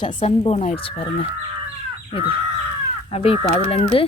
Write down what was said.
சன்போன் ஆயிடுச்சு பாருங்கள். இது அப்படியே இப்போ அதுலேருந்து.